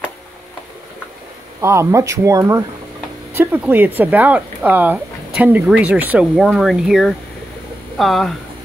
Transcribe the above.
Much warmer. Typically it's about 10 degrees or so warmer in here.